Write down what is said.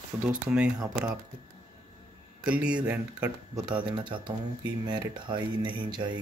तो दोस्तों मैं यहाँ पर आपको clear and cut बता देना चाहता हूँ कि मेरिट हाई नहीं जाएगी।